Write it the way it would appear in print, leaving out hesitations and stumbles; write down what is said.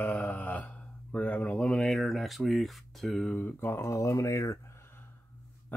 We're having an eliminator next week to Gauntlet Eliminator.